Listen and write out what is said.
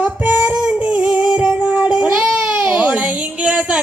பெருந்தீர நாடு. இங்கே.